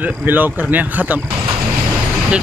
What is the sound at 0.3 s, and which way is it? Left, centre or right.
Speech, right.